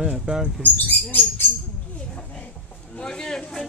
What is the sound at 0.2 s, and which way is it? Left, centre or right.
Speech, centre.